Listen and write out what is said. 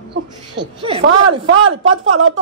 Fale, fale, pode falar, eu tô